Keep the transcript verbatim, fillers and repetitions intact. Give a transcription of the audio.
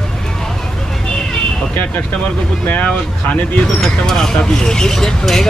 और क्या कस्टमर को कुछ नया खाने दिए तो कस्टमर आता भी है। कोई टेस्ट रहेगा।